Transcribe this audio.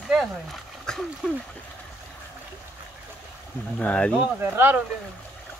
Nadie. Todos cerraron, dice.